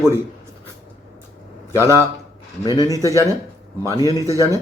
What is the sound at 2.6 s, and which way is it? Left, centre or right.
Speech, centre.